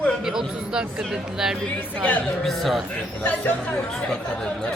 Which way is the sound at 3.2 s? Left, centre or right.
Centre.